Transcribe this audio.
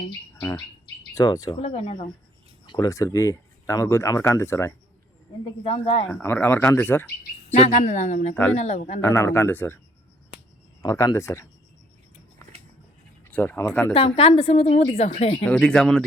হ্যাঁ, চ চ। কোলে কই না যাও। কোলে চড়বি? আমার কান্দে চড়াই। এনতে কি যাওন যায়? আমার কান্দে চর। না, কান্দে যাও না, কোলে না লাগবো, কান্দে। না, আমার কান্দে চর, আমার কান্দে চর, চর আমার কান্দে চর। কান্দে শুনবো, তুমি ওদিক যাও। ওদিক যাবো না।